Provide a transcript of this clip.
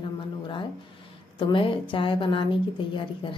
मन हो रहा है, तो मैं चाय बनाने की तैयारी कर।